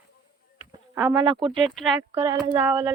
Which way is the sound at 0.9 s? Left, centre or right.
Centre.